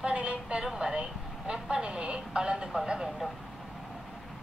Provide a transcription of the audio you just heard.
வெப்பநிலை பெறும் வரை வெப்பநிலையை அளந்து கொள்ள வேண்டும்.